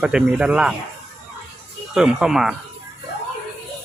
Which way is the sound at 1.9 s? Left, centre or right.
Centre.